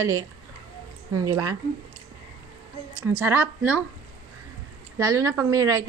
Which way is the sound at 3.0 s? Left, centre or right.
Centre.